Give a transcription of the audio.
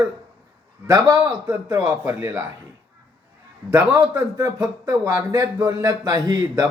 दबाव तंत्र वापरलेलं आहे. दबाव तंत्र फक्त वागण्यात बोलण्यात नाही.